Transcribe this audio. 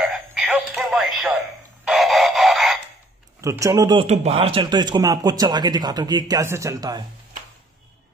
तो चलो दोस्तों बाहर चलते हैं, इसको मैं आपको चला के दिखाता हूँ कि ये कैसे चलता है।